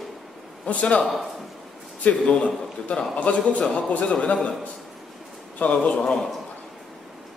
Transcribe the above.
そしたら政府どうなるかって言ったら、赤字国債を発行せざるを得なくなります。社会保障払わなあかんから。